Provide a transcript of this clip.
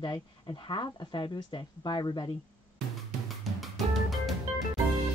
Day and have a fabulous day. Bye, everybody.